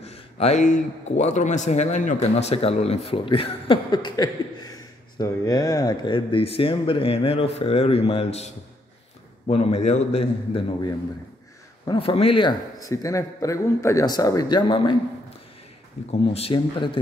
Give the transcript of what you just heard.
Hay 4 meses del año que no hace calor en Florida. Okay. So yeah, que es diciembre, enero, febrero y marzo. Bueno, mediados de noviembre. Bueno, familia, si tienes preguntas, ya sabes, llámame. Y como siempre te